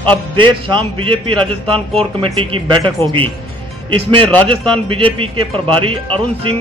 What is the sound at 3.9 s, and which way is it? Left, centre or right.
A man's voice, right.